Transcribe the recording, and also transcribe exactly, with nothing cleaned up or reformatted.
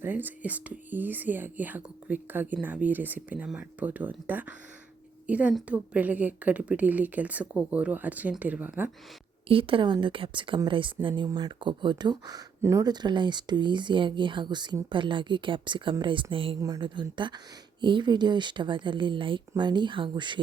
Friends, ಎಷ್ಟು ಈಸಿಯಾಗಿ ಹಾಗೂ ಕ್ವಿಕ್ಕಾಗಿ ನಾವು ಈ ರೆಸಿಪಿನ ಮಾಡ್ಬೋದು ಅಂತ. ಇದಂತೂ ಬೆಳಗ್ಗೆ ಗಡಿಬಿಡಿಲಿ ಕೆಲಸಕ್ಕೆ ಹೋಗೋರು ಅರ್ಜೆಂಟ್ ಇರುವಾಗ ಈ ಥರ ಒಂದು ಕ್ಯಾಪ್ಸಿಕಮ್ ರೈಸ್ನ ನೀವು ಮಾಡ್ಕೋಬೋದು. ನೋಡಿದ್ರಲ್ಲ ಎಷ್ಟು ಈಸಿಯಾಗಿ ಹಾಗೂ ಸಿಂಪಲ್ಲಾಗಿ ಕ್ಯಾಪ್ಸಿಕಮ್ ರೈಸ್ನ ಹೇಗೆ ಮಾಡೋದು ಅಂತ. ಈ ವಿಡಿಯೋ ಇಷ್ಟವಾದಲ್ಲಿ ಲೈಕ್ ಮಾಡಿ ಹಾಗೂ ಶೇರ್.